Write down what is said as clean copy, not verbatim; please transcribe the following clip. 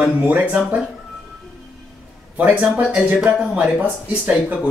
One more example, for example algebra का हमारे पास इस टाइप का।